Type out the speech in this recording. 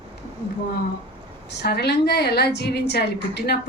సరళంగా ఎలా జీవించాలి, పుట్టినప్పటి.